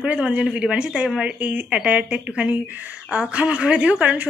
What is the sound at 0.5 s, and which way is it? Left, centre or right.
A woman's voice, centre.